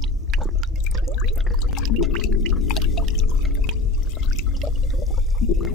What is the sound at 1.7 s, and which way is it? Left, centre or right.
Pour, left.